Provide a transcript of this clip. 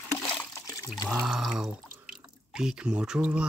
Wow, big motorbike.